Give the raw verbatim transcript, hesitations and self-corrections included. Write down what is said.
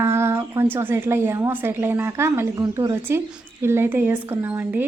కొంచెం సెటిల్ అయ్యాము. సెటిల్ అయినాక మళ్ళీ గుంటూరు వచ్చి ఇల్లు అయితే వేసుకున్నామండి.